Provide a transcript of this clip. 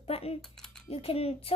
Button. You can.